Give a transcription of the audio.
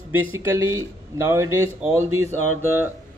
Basically nowadays all these are the